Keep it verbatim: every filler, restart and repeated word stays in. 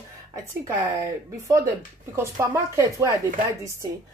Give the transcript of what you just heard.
I think I before the because supermarket where I dey buy this thing.